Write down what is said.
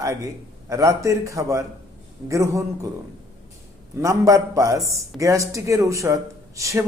আগে রাতের খাবার গ্রহণ করুন। নাম্বার 5, গ্যাস্ট্রিকের ঔষধ সেবন।